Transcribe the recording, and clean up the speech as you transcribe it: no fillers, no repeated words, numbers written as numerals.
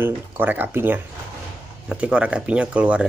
korek apinya. Nanti korek apinya keluar.